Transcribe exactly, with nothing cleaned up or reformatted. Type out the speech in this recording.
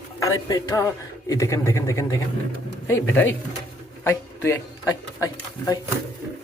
আরে বেটা, এই দেখেন দেখেন দেখেন দেখেন, এই বেটা, এই আই তুই, I I I I.